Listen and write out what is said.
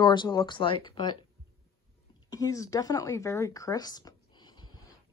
Yours looks like, but he's definitely very crisp.